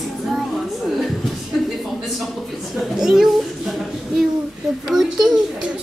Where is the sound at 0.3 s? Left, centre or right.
Centre.